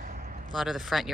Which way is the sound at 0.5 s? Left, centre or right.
Centre.